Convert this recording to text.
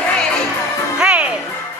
嘿。